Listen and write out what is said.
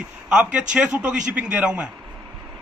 आपके 6 सूटों की शिपिंग दे रहा हूं मैं।